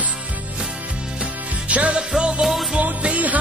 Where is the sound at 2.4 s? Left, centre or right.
Centre.